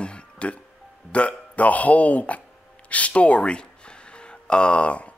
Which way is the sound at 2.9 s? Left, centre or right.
Left.